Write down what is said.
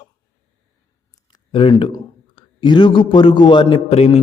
2. ఇరుగు పొరుగు వారిని.